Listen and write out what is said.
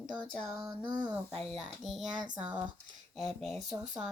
고린도전후, 갈라디아서, 에베소서.